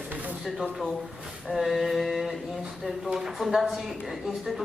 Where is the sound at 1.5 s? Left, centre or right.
Centre.